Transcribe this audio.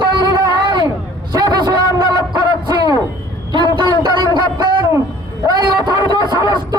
তৈরি না হয় সে বিষয়ে আমরা লক্ষ্য রাখছি। কিন্তু ইন্টারিম গভর্নমেন্ট এই অথর্ব সমস্ত।